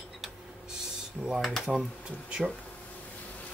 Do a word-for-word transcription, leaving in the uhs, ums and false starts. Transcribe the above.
Slide it on to the chuck.